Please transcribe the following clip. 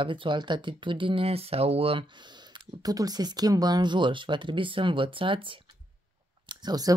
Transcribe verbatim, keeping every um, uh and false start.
Aveți o altă atitudine sau totul se schimbă în jur și va trebui să învățați sau să